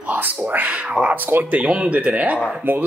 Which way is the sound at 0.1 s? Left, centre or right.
Right.